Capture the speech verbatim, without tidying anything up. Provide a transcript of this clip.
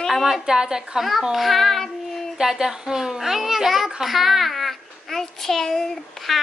I want Dada come home. Dada home. Dada come home.